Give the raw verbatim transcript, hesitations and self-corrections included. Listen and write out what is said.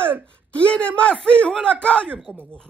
Tiene más hijos en la calle, como vos.